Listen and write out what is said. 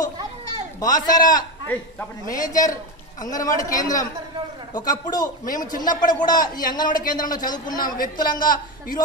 Basara major anganwadi కేంద్రం. ఒకప్పుడు మేము చిన్నప్పుడు కూడా ఈ అంగన్వాడీ కేంద్రంలో చదువుకున్న వ్యక్తులంగా ఈరోజు.